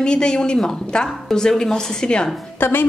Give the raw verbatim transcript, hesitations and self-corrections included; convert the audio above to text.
E um limão, tá? Eu usei o limão siciliano. Também